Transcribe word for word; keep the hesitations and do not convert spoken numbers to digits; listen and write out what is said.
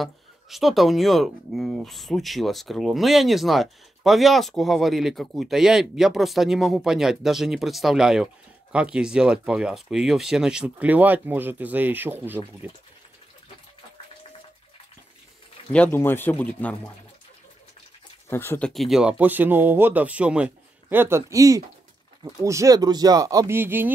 Что-то у нее случилось с крылом. Но я не знаю. Повязку говорили какую-то. Я, я просто не могу понять, даже не представляю, как ей сделать повязку. Ее все начнут клевать, может, из-за еще хуже будет. Я думаю, все будет нормально. Так что такие дела. После Нового года все мы этот. И уже, друзья, объединили.